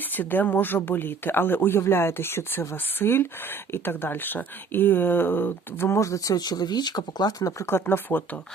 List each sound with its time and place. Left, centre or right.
0.1 s speech: left
6.0 s speech: left
7.7 s speech: left